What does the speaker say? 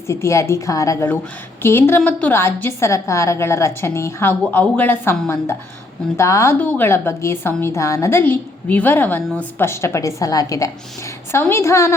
ಸ್ಥಿತಿಯ ಅಧಿಕಾರಗಳು, ಕೇಂದ್ರ ಮತ್ತು ರಾಜ್ಯ ಸರಕಾರಗಳ ರಚನೆ ಹಾಗೂ ಅವುಗಳ ಸಂಬಂಧ ಮುಂತಾದವುಗಳ ಬಗ್ಗೆ ಸಂವಿಧಾನದಲ್ಲಿ ವಿವರವನ್ನು ಸ್ಪಷ್ಟಪಡಿಸಲಾಗಿದೆ. ಸಂವಿಧಾನ.